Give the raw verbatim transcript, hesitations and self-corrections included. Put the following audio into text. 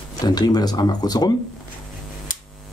Dann drehen wir das einmal kurz rum.